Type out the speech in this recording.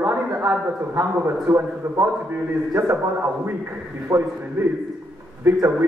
Running the advert of Hangover 2, and it was about to be released just about a week before its release. Victor.